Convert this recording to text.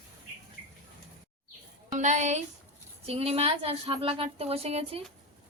আমরা এই চিংড়ি মাছ আর শাপলা কাটতে বসে গেছি।